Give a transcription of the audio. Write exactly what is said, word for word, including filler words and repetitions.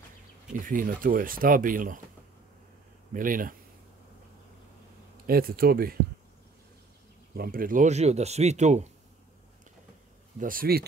I fino, to je stabilno. Milina. Eto, to bi vam predložio da svi to, da svi.